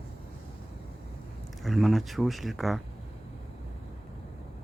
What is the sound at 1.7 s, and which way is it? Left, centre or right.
Speech, centre.